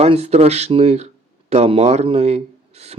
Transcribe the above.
Страшних та марної.